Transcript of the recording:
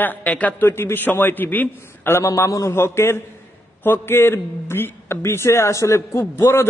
৭১ TV, সময় TV, আল্লামা মামুনুল হকের বিষয়ে আসলে খুব বড়।